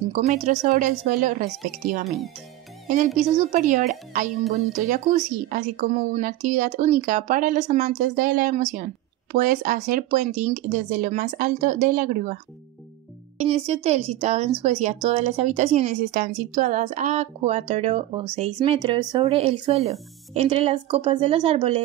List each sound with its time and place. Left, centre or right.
0.1 s a woman's voice: right
2.0 s speech: centre
3.2 s a woman's voice: right
13.4 s a woman's voice: right